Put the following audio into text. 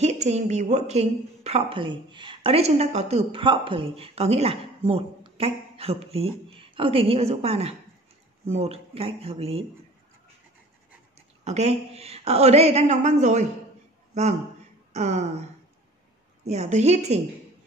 Heating be working properly. Ở đây chúng ta có từ properly có nghĩa là một cách hợp lý. Các có thể nghĩ giúp qua nào. Một cách hợp lý. Ok. Ở đây đang đóng băng rồi. Vâng. Yeah, the heating.